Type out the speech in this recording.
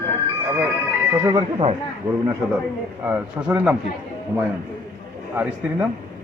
আপনার শ্বশুর বাড়ি কোথায়? বরগুনা সদর। আর শ্বশুরের নাম কি? হুমায়ুন। আর স্ত্রীর নাম?